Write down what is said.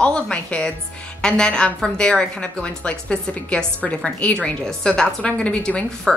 All of my kids. And then from there, I kind of go into like specific gifts for different age ranges. So that's what I'm gonna be doing first.